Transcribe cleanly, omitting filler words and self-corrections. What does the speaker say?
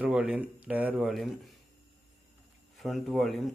Volume, rear volume, front volume.